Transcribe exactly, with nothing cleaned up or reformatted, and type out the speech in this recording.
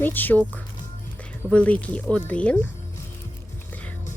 Чесничок великий один.